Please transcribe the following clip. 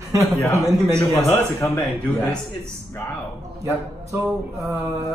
For many, many years. So for her to come back and do this, it's wow. Yeah. So.